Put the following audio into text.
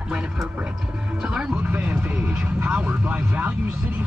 When appropriate. To learn Book fan page, powered by Value City.